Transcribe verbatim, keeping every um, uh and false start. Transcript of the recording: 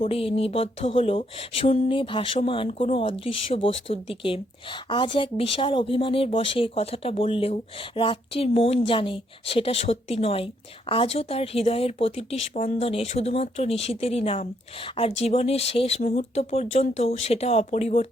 করে নিবদ্ধ হলো শূন্যে ভাসমান কোনো অদৃশ্য বস্তুর দিকে। আজ এক বিশাল অভিমানের বশে কথাটা বললেও রাত্রির মন জানে সেটা সত্যি নয়। আজও তার হৃদয়ের প্রতিটি স্পন্দনে শুধুমাত্র নিশীথেরই নাম, আর জীবনের শেষ মুহূর্ত পর্যন্তও সেটা অপরিবর্তিত।